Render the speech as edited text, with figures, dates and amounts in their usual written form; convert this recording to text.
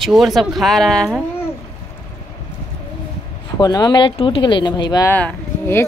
चोर सब खा रहा है। फोनवा मेरा टूट गए ना भाई बा। ये।